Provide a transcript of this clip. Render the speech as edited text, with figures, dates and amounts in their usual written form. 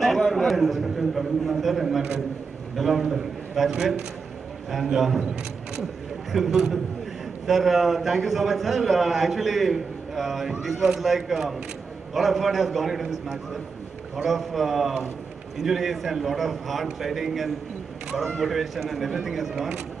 And respected Praveen Kumar sir and my beloved batchmate. And sir, thank you so much, sir. Actually, this was like a lot of effort has gone into this match, sir. A lot of injuries and lot of hard training and lot of motivation and everything has gone.